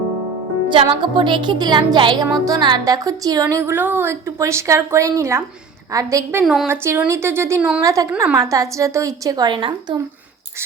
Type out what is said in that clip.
জামা কাপড় রেখে দিলাম জায়গা মতন। আর দেখো চিরুনিগুলো একটু পরিষ্কার করে নিলাম। আর দেখবে নোংরা চিরুনিতে যদি নোংরা থাকে না, মাথা আঁচড়াতেও ইচ্ছে করে না। তো।